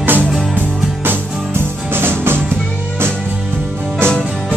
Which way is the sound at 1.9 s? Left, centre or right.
Right.